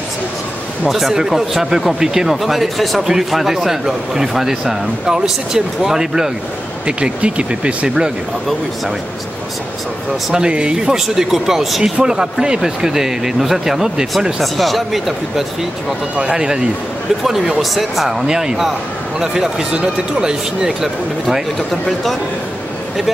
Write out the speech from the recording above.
Sélectif. Bon, c'est un peu compliqué, mais on fera tu lui feras un dessin. Tu lui feras un dessin. Hein. Alors le septième point. Dans les blogs. Éclectique et PPC Blog. Ah bah oui, ça, non, mais il faut ceux des copains aussi. Il faut le rappeler parce que nos internautes des fois ne le savent pas. Si jamais tu n'as plus de batterie, tu m'entends parler. Allez, vas-y. Le point numéro 7. Ah, on y arrive. Ah, on a fait la prise de notes et tout, on avait fini avec la méthode du Dr Templeton. Eh bien,